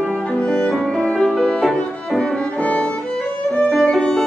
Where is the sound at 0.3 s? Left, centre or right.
Centre.